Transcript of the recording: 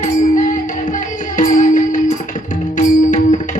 कुंडळ.